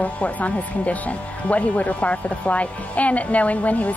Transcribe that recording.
Reports on his condition, what he would require for the flight, and knowing when he was